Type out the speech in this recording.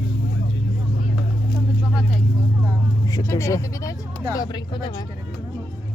Там тут багатенько. Що ти вже? Тобі дать? Да. Добренько, давай.